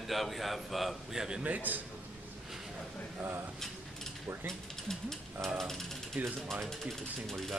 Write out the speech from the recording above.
And we have inmates working. He doesn't mind people seeing what he got.